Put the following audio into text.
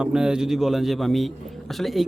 আপনি যদি বলেন যে আমি আসলে এই